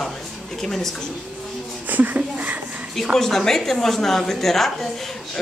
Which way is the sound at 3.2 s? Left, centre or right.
Centre.